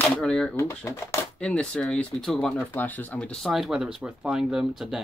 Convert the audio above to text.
Earlier, oh shit. In this series, we talk about Nerf blasters and we decide whether it's worth buying them today.